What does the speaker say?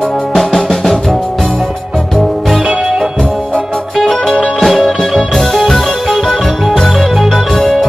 (no speech)